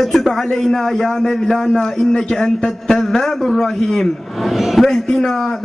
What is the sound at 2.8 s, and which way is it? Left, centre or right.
A man's voice, centre.